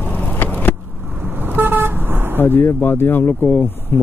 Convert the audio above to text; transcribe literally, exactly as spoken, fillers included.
आज ये वादियाँ हम लोग को।